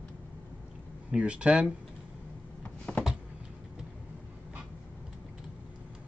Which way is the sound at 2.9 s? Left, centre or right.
Left.